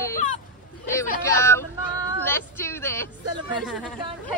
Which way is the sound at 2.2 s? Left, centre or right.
Centre.